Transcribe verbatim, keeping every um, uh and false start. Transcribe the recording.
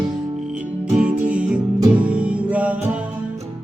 ยินดีที่ยังมีรัก